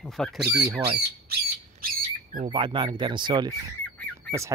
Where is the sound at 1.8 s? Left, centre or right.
Right.